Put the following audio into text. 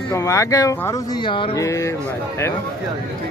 آ گئے ہو؟ باہروں سی یار۔ جی۔